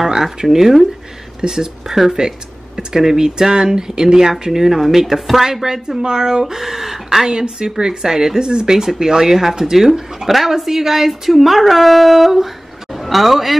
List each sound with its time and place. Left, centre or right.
0.4 s speech: centre
5.9 s speech: right
6.4 s speech: centre